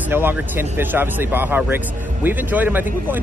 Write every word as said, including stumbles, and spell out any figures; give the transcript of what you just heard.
No longer tin fish, obviously Baja Rick's. We've enjoyed them. I think we're going